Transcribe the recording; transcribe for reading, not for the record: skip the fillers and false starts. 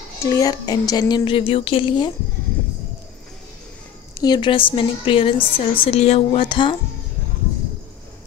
Clear and genuine review के लिए। ये ड्रेस मैंने क्लियरेंस सेल से लिया हुआ था।